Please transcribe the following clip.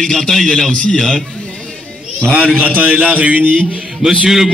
Le gratin, il est là aussi, hein. Ah, le gratin est là, réuni. Monsieur le